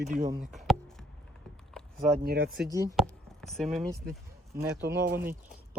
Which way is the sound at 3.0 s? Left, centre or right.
Centre.